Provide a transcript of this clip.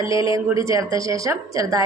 മല്ലിയിലയും കൂടി ചേർത്ത ശേഷം ചെറുതായി.